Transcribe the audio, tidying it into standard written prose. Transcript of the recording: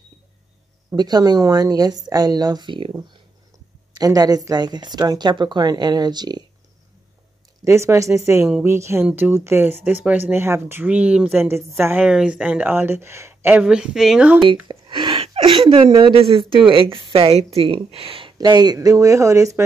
Becoming one, yes, I love you. And that is like strong Capricorn energy. This person is saying, we can do this. This person, they have dreams and desires and all the everything. I don't know, this is too exciting. Like the way how this person